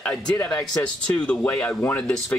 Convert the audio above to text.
I did have access to the way I wanted this figure.